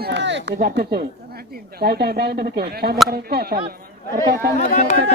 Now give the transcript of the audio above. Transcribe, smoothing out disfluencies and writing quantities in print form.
एक बार फिर से right hand round wicket, सामना करेंगे कौशल और कौशल ने।